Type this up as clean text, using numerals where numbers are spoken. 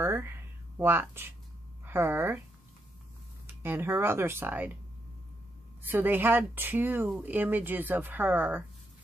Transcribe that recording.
Watch her and her other side. So they had two images of her.